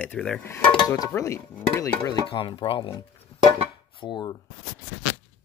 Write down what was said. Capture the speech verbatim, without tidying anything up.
Through there. So it's a really, really, really common problem for.